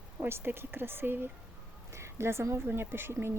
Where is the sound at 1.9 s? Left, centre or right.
Right.